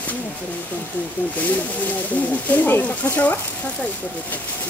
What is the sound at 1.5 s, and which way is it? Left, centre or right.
Speech, left.